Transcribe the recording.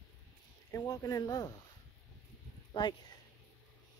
And walking in love. Like,